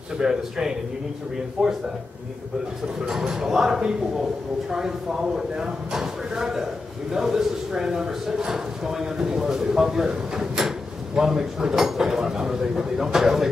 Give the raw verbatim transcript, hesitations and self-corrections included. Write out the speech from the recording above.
To bear the strain, and you need to reinforce that. You need to put it in some sort of A lot of people will, will try and follow it down. Disregard that. We know this is strand number six, it's going underneath the public. Want to make sure that they, you know, they, they don't.